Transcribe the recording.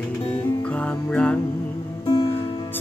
มีความรัก